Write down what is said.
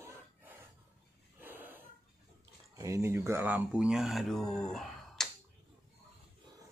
Ini juga lampunya, aduh.